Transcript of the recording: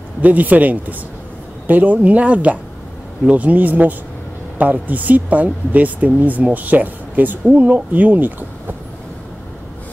De diferentes, pero nada, los mismos participan de este mismo ser, que es uno y único.